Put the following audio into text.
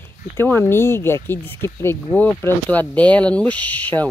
E tem uma amiga que diz que pregou, plantou a dela no chão.